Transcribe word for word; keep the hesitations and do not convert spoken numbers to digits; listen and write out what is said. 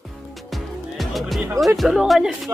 Uy, tulungan niyo.